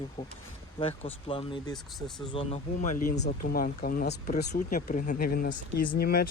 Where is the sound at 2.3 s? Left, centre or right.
Centre.